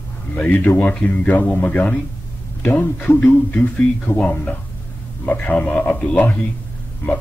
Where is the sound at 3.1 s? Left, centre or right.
Centre.